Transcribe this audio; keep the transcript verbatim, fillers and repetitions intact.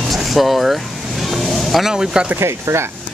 Four. Oh no, we've got the cake, forgot.